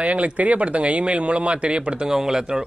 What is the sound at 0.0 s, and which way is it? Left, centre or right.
Speech, right.